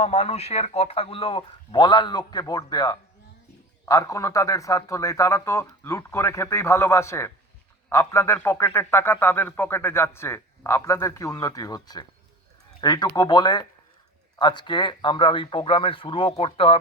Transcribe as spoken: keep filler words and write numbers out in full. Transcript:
মানুষের কথাগুলো বলার লোককে ভোট দেয়া, আর কোনো তাদের স্বার্থ নেই। তারা তো লুট করে খেতেই ভালোবাসে। আপনাদের পকেটের টাকা তাদের পকেটে যাচ্ছে, আপনাদের কি উন্নতি হচ্ছে? এইটুকু বলে আজকে আমরা এই প্রোগ্রামের শুরুও করতে হবে।